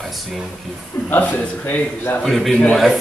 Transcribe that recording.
I think if we That is crazy. Like, put a bit more effort.